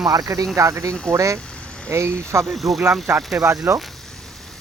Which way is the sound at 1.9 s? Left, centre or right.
Right.